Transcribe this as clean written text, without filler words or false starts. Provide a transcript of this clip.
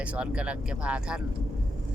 สอนกำลังจะพาท่าน